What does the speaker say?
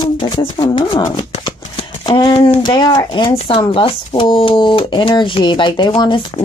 This is from them. And they are in some lustful energy. Like they want to